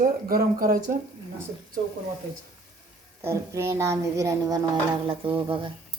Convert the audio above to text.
गरम करायचं आणि असं चौकोन वाटायचं. तर फ्रेंड, आम्ही बिर्याणी बनवायला लागला तो बघा.